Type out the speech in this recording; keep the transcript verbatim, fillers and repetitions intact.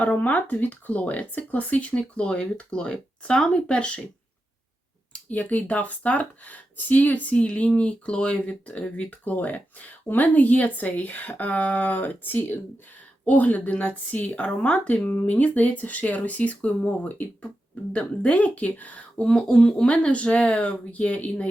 Аромат від Chloe. Це класичний Chloe від Chloe. Самий перший, який дав старт всій цій лінії Chloe від, від Chloe. У мене є цей, а, ці огляди на ці аромати, мені здається, ще російською мовою. І деякі у, у, у мене вже є і на.